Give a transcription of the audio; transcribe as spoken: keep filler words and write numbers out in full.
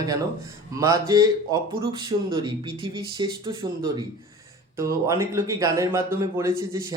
কেন, মা যে অপরূপ সুন্দরী, পৃথিবীর শ্রেষ্ঠ সুন্দরী। তো অনেক লোকই গানের মাধ্যমে বলেছে যে।